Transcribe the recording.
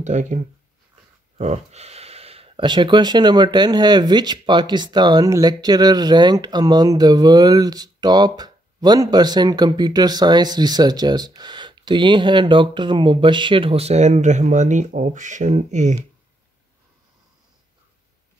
ताकि हाँ। अच्छा, क्वेश्चन नंबर 10 है, which Pakistan lecturer ranked among the world's top 1% computer science researchers? तो ये हैं doctor Mubashir Hussain Rahmani, option A.